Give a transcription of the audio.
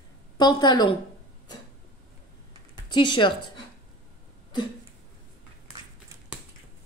Pantalon. T-shirt.